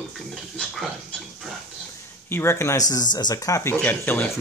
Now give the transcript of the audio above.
Committed his crimes in France. He recognizes as a copycat killing from